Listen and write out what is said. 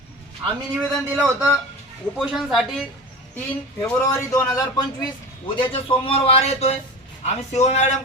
आम्ही निवेदन दिलं होतं उपोषणसाठी 3 फेब्रुवारी 2025, उद्याच्या सोमवार वार येतोय. आम्ही सीओ मॅडम.